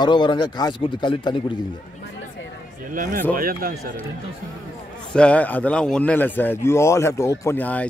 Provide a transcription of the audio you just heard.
யாரோ வராங்க, காசு கொடுத்து கழுவி தண்ணி குடிக்கிறீங்க. எல்லாமே பயம்தாங்க சார். சார், அதெல்லாம் ஒன்றும் இல்லை sir. You all have to open.